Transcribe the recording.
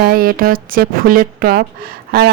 এটা হচ্ছে ফুলের টব। আর।